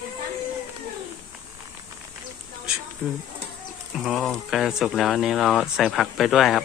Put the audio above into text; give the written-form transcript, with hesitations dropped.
โอ้ใกล้สุกแล้วอันนี้เราใส่ผักไปด้วยครับ